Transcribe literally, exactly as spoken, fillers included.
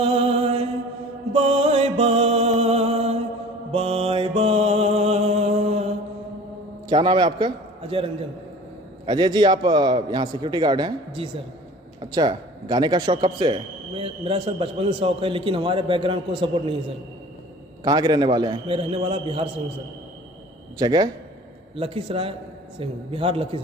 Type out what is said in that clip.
Bye bye bye bye. क्या नाम है आपका? अजय रंजन। अजय जी, आप यहाँ सिक्योरिटी गार्ड हैं? जी सर। अच्छा, गाने का शौक कब से है? मैं मेरा सर बचपन से शौक है, लेकिन हमारे बैकग्राउंड कोई सपोर्ट नहीं है सर। कहाँ के रहने वाले हैं? मैं रहने वाला बिहार से हूँ सर। जगह? लखीसराय से हूँ, बिहार लखीसराय।